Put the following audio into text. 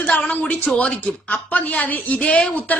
തവണ കൂടി ചോദിക്കും. അപ്പൊ നീ അത് ഇതേ ഉത്തരം.